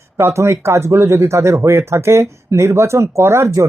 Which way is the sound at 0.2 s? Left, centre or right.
Right.